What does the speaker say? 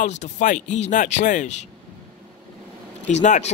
to fight. He's not trash. He's not trash.